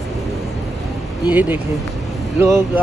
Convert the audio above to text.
ये देखें लोग।